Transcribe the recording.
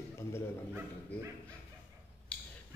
பந்தல் வேலை நடந்துகிட்டு இருக்குது.